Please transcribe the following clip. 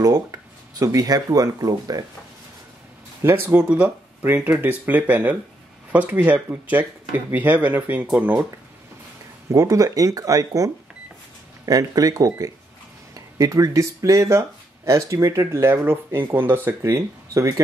Clogged, so we have to unclog that. Let's go to the printer display panel. First we have to check if we have enough ink or not. Go to the ink icon and click OK. It will display the estimated level of ink on the screen, so we can